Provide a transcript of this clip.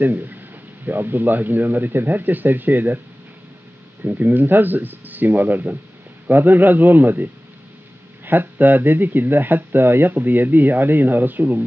İstemiyor. Abdullah bin Ömer'i tabi herkes tercih eder. Çünkü mümtaz simalardan. Kadın razı olmadı. Hatta dedi ki hatta yakdiye bihi aleyna Resulullah.